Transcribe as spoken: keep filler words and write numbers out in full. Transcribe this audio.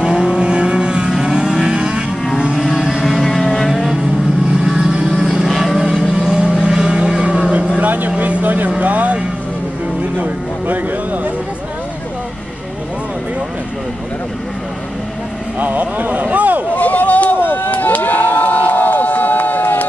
Kraņu visu noņem gāju, lidoju, baigais. Ā, apkārt.